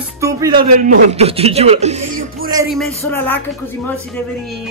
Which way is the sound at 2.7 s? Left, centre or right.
Centre.